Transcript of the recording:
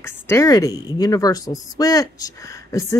Dexterity, universal switch,